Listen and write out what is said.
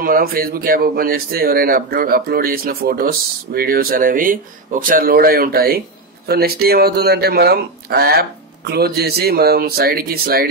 మనం Facebook app open చేస్తే ఎవరైనా అప్లోడ్ చేసిన ఫొటోస్, వీడియోస్ అనేవి ఒకసారి లోడ్ అయి ఉంటాయి. సో నెక్స్ట్ ఏమవుతుందంటే మనం ఆ యాప్ క్లోజ్ చేసి మనం సైడ్కి స్లైడ్.